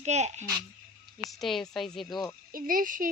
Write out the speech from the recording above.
ಇಷ್ಟೇ ಸೈಜ್ ಇದು. ಇದು.